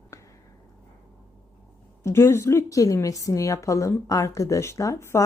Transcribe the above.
Gözlük kelimesini yapalım arkadaşlar.